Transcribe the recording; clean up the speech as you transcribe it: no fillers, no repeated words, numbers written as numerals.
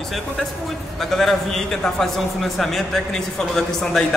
Isso aí acontece muito, da galera vir aí tentar fazer um financiamento, até que nem você falou da questão da idade.